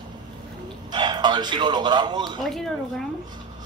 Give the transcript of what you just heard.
A ver si lo logramos. A ver si lo logramos.